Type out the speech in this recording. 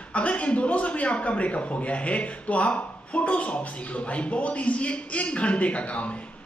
अगर इन दोनों से भी आपका ब्रेकअप हो गया है तो आप फोटोशॉप सीख लो भाई, बहुत ईजी है, 1 घंटे का काम है।